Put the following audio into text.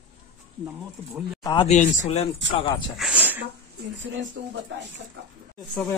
नमो तो भूल बता दिए, इंसुलिन का गाछ है। इंश्योरेंस तो वो बताए सबका। सब।